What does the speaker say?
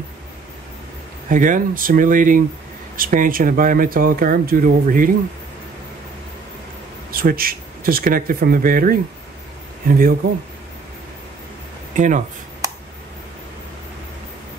Again, simulating expansion of bimetallic arm due to overheating. Switch disconnected from the battery and vehicle, and off.